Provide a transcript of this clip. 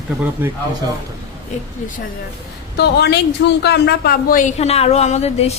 তারপর আপনি 31,000 টাকা। 31,000। তো অনেক ঝুমকা আমরা পাবো এখানে, আরো আমাদের দেশি।